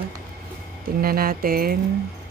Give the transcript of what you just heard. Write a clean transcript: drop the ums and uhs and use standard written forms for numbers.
Tingnan natin.